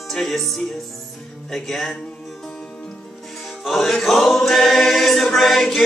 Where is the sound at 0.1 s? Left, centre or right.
Centre.